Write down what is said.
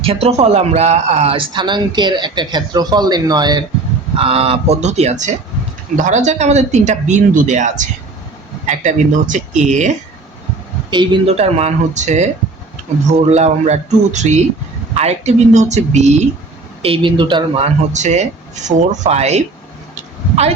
ক্ষেত্রফল আমরা স্থানাঙ্কের একটা ক্ষেত্রফল নির্ণয়ের পদ্ধতি আছে। ধরা যাক আমাদের তিনটা বিন্দু দেয়া আছে। একটা বিন্দু হচ্ছে এ, এই বিন্দুটার মান হচ্ছে ধরলাম আমরা 2 3। আরেকটি বিন্দু হচ্ছে বি, এই বিন্দুটার মান হচ্ছে 4 5।